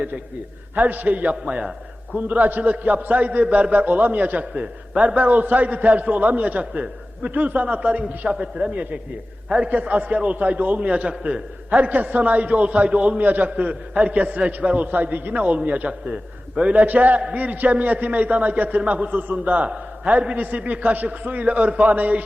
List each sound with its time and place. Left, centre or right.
0.8 s a man's voice: right